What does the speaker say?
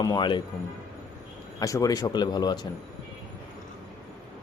আলাইকুম। আশা করি সকলে ভালো আছেন।